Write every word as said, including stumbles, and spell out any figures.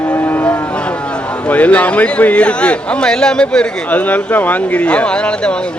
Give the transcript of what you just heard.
ஓ, எல்லா அமைப்பும் இருக்கு. ஆமா, எல்லா அமைப்பும் இருக்கு. அதனால தான் வாங்குறீங்க. ஆமா, அதனால தான் வாங்க.